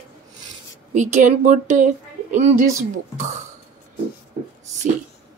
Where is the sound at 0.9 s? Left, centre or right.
Right.